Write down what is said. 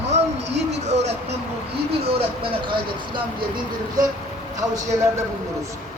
Aman iyi bir öğretmen bul, iyi bir öğretmene kaydet filan diye birbirimize tavsiyelerde bulunuruz.